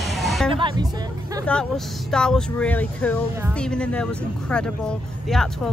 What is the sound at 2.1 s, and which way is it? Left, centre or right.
Speech, centre.